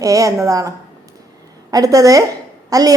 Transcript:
A എന്നതാണ്. അടുത്തത് അൽ.